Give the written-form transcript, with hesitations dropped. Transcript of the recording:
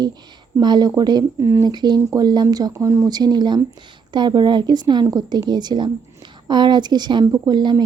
ভালো করে ক্লিন করলাম, যখন মুছে নিলাম, তারপরে আর কি স্নান করতে গিয়েছিলাম। আর আজকে শ্যাম্পু করলাম।